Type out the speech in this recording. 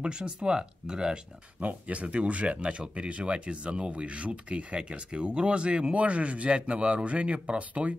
Большинства граждан. Но если ты уже начал переживать из-за новой жуткой хакерской угрозы, можешь взять на вооружение простой